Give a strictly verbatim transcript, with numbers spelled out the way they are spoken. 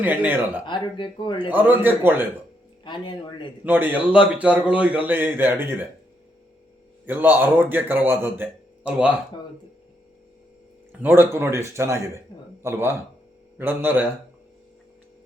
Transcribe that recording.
ಎಣ್ಣೆ ಇರಲ್ಲ. ಆರೋಗ್ಯಕ್ಕೂ ಒಳ್ಳೇದು. ಆರೋಗ್ಯಕ್ಕೆ ಒಳ್ಳೆಯದು. ಆನಿಯನ್ ಒಳ್ಳೇದು. ನೋಡಿ, ಎಲ್ಲ ವಿಚಾರಗಳು ಇದರಲ್ಲೇ ಇದೆ, ಅಡಗಿದೆ. ಎಲ್ಲ ಆರೋಗ್ಯಕರವಾದದ್ದೇ ಅಲ್ವಾ? ಹೌದು. ನೋಡಕ್ಕೂ ನೋಡಿ ಎಷ್ಟು ಚೆನ್ನಾಗಿದೆ ಅಲ್ವಾ ಮೇಡಮ್ನವರೇ?